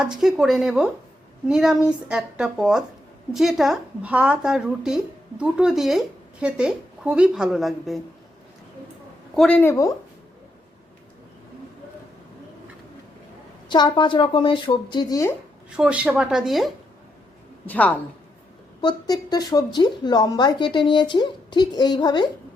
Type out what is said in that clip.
আজকে করে নেব নিরামিষ একটা পদ, যেটা ভাত আর রুটি দুটো দিয়েই খেতে খুবই ভালো লাগবে। করে নেব 4-5 রকমের সবজি দিয়ে সর্ষে বাটা দিয়ে ঝাল। প্রত্যেকটা সবজি লম্বায় কেটে নিয়েছি, ঠিক এইভাবে।